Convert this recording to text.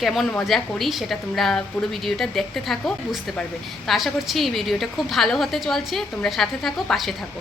কেমন মজা করি সেটা তোমরা পুরো ভিডিওটা দেখতে থাকো, বুঝতে পারবে। তো আশা করছি এই ভিডিওটা খুব ভালো হতে চলছে, তোমরা সাথে থাকো, পাশে থাকো।